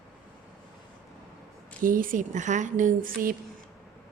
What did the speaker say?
20นะคะ 1 10